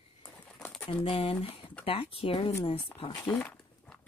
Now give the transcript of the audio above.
And then back here in this pocket,